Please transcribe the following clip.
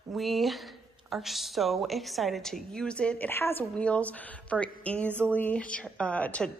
We are so excited to use it. It has wheels for easily to